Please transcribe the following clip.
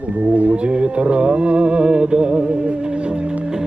Будет радость.